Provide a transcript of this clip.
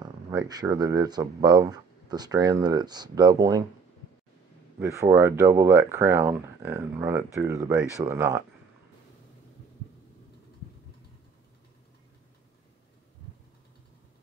Make sure that it's above the strand that it's doubling before I double that crown and run it through to the base of the knot.